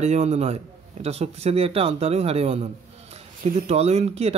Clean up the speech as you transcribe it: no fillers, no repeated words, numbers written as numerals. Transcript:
Hydrogen বন্ধন হয়, এটা শক্তিশালী একটা আন্তঃআণবিক হাইড্রোজেন বন্ধন। কিন্তু টলুইন কি? এটা